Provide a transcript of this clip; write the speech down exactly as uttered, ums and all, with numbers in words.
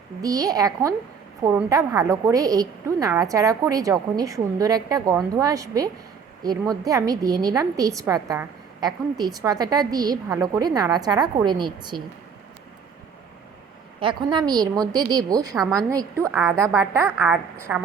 দিয়ে এখন ফোড়নটা ভালো করে একটু নাড়াচাড়া করে যখনই সুন্দর একটা গন্ধ আসবে, এর মধ্যে আমি দিয়ে নিলাম তেজপাতা। এখন তেজপাতাটা দিয়ে ভালো করে নাড়াচাড়া করে নিচ্ছি। এখন আমি এর মধ্যে দেব সামান্য একটু আদা বাটা আর সামান্য।